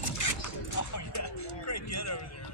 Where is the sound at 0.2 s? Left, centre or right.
Left.